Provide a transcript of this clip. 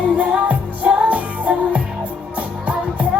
달라졌어.